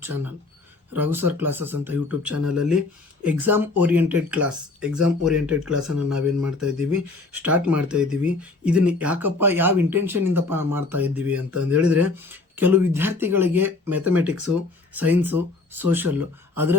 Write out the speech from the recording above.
Channel Raghu sir classes ಅಂತ YouTube ಚಾನಲಲ್ಲಿ exam oriented ಕ್ಲಾಸನ್ನು ನಾವೇನು ಮಾಡ್ತಾ ಇದ್ದೀವಿ, ಸ್ಟಾರ್ಟ್ ಮಾಡ್ತಾ ಇದ್ದೀವಿ. ಇದನ್ನು ಯಾಕಪ್ಪ, ಯಾವ ಇಂಟೆನ್ಷನಿಂದಪ್ಪ ಮಾಡ್ತಾ ಇದ್ದೀವಿ ಅಂತಂದು ಹೇಳಿದರೆ, ಕೆಲವು ವಿದ್ಯಾರ್ಥಿಗಳಿಗೆ mathematics, science, social ಅದರಲ್ಲಿ.